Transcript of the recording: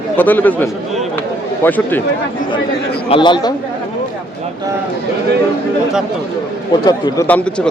কত হলে বেচবেন? 65। আর লালটা? 75। এটার দাম দিচ্ছে কত?